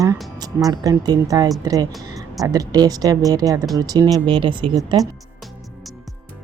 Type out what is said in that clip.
ಮಾಡ್ಕೊಂಡು ತಿಂತಾಯಿದ್ದರೆ ಅದ್ರ ಟೇಸ್ಟೇ ಬೇರೆ, ಅದ್ರ ರುಚಿನೇ ಬೇರೆ ಸಿಗುತ್ತೆ.